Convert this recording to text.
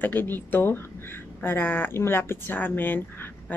Taga dito para yung malapit sa amin.